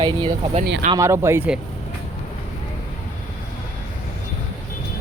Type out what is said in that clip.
નહીં, એ તો ખબર નહીં. આ મારો ભાઈ છે.